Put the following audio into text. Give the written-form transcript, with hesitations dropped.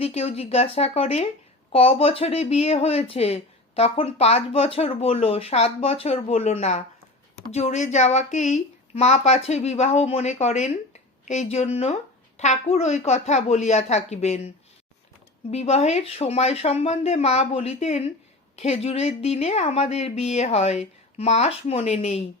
কেউ জিজ্ঞাসা করে ক বছরে বিয়ে হয়েছে, তখন 5 বছর বলো, 7 বছর বলো না। জোরে যাওয়াকেই মা পাছে বিবাহ মনে করেন, এই জন্য ঠাকুর ওই কথা বলিয়া থাকিবেন। বিবাহের সময় সম্বন্ধে মা বলিতেন, খেজুরের দিনে আমাদের বিয়ে হয়, মাস মনে নেই।